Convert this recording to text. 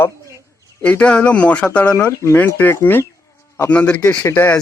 এইটা হলো মশা তাড়ানোর মেন টেকনিক, আপনাদেরকে সেটাই।